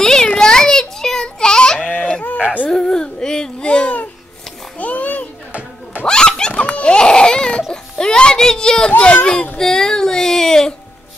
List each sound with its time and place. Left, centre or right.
0.0 s a sound: centre
1.9 s honk: left
2.7 s whimper: centre
3.6 s babbling: left
4.7 s a sound: left
5.5 s music: right
6.0 s laughter: centre
7.7 s a sound: centre
9.2 s a child's voice: centre
9.6 s child singing: centre